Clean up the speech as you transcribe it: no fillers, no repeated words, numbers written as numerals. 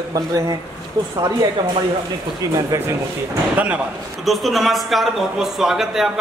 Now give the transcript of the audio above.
बन रहे हैं, तो सारी आइटम हमारी अपनी खुद की मैन्युफैक्चरिंग होती है। धन्यवाद। तो दोस्तों नमस्कार, बहुत बहुत स्वागत है आपका।